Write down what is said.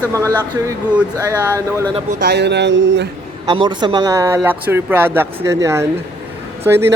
Sa mga luxury goods, ayan, nawala na po tayo ng amor sa mga luxury products, ganyan. So hindi na